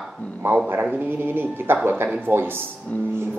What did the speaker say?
Mau barang ini, kita buatkan invoice.